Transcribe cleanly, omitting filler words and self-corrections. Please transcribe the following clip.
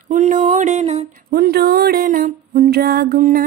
உன்னோடு நான், ஒன்றோடு நாம் ஒன்றாகும்.